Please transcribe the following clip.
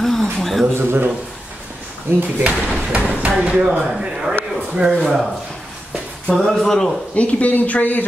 Oh, wow. So those are little incubating trays. How you doing? Good, how are you? Very well. So those little incubating trays